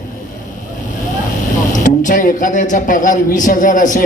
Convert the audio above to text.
तुमचा एखाद्याचा पगार 20,000 असेल.